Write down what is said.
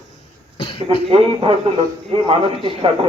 কিন্তু এই ভদ্রলোক, এই মানুষটির সাথে।